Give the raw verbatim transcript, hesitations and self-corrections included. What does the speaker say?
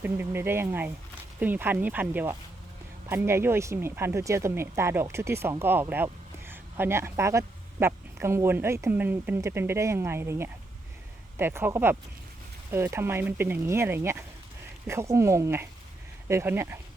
เป็นเป็นไปได้ยังไง คือมีพันธุ์นี้พันธุ์เดียวอะ พันธุ์ยาโยอิชิเมะพันธุ์โทเจียวโตเมะตาดอกชุดที่สองก็ออกแล้ว คราวเนี้ยป้าก็แบบกังวล เอ้ยทำไมมันจะเป็นไปได้ยังไงอะไรเงี้ย แต่เขาก็แบบ เออทำไมมันเป็นอย่างนี้อะไรเงี้ย คือเขาก็งงไง เออเขาเนี้ย